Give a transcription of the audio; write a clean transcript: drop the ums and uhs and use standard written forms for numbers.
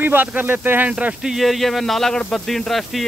बात कर लेते हैं इंडस्ट्री एरिया में, नालागढ़ बद्दी इंडस्ट्री।